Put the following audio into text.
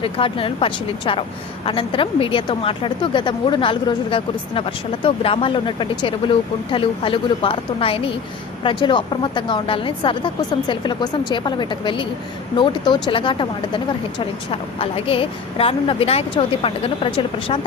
రికార్డులను పరిశీలించారు. అనంతరం మీడియాతో మాట్లాడుతూ గత 3-4 రోజులుగా కురుస్తున్న వర్షాలతో గ్రామాల్లో ఉన్నటువంటి చెరువులు, కుంటలు, అలుగులు పారుతున్నాయని ప్రజలు అప్రమత్తంగా ఉండాలని, సరదా కోసం సెల్ఫీల కోసం చేపల వేటకు వెళ్లి నోటితో చెలగాటమాడొద్దని వారు హెచ్చరించారు. అలాగే రానున్న వినాయక చవితి పండుగను ప్రజలు ప్రశాంత